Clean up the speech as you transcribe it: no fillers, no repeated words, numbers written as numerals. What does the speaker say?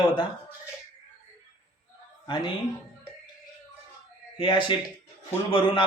होता आणि हे असे फुल भरून.